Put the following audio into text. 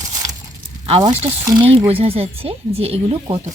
আওয়াজটা শুনেই বোঝা যাচ্ছে যে এগুলো কত।